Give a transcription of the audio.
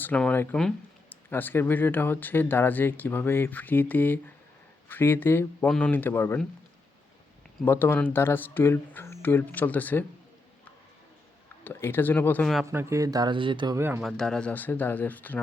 আসসালামু আলাইকুম। আজকের ভিডিওটা হচ্ছে দারাজে কিভাবে ফ্রিতে ফ্রিতে পণ্য নিতে পারবেন। বর্তমানে দারাজ 12 12 চলতেছে। তো এটার জন্য প্রথমে আপনাকে দারাজে যেতে হবে। আমার দারাজ আছে, দারাজ অ্যাপসটা।